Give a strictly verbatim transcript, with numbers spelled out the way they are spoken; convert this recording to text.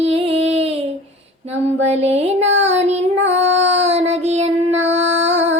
ನಂಬಲೇ ನಿನ್ನ ನಗಿಯನ್ನ.